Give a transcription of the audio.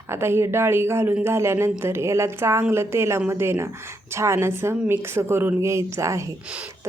आता ही डाळी घालून झाल्यानंतर याला चांगलं तेलामध्ये ना छान असं मिक्स करून घ्यायचं आहे.